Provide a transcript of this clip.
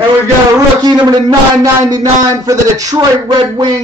And we've got a rookie number to 999 for the Detroit Red Wings.